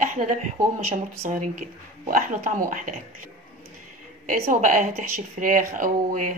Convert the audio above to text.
أحلى ذبح وهم شمرته صغيرين كده، وأحلى طعم وأحلى اكل. سواء بقى هتحشي الفراخ أو.